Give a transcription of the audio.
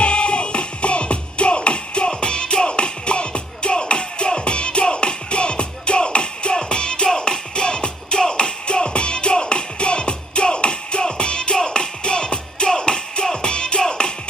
(no speech)